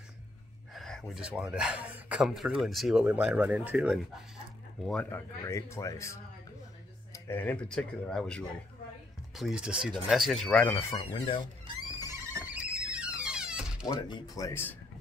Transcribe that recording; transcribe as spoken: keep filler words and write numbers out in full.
We just wanted to come through and see what we might run into, and what a great place. And in particular, I was really pleased to see the message right on the front window. What a neat place.